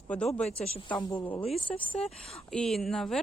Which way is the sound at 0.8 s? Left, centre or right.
Centre.